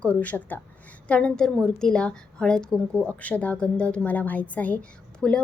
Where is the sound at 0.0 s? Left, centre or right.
Left.